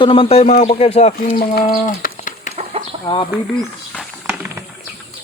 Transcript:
Ito naman tayo mga kabakyard sa aking mga babies.